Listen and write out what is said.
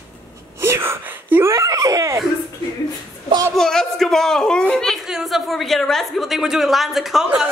You idiot! Pablo Escobar, who? We need to clean this up before we get arrested. People think we're doing lines of coke on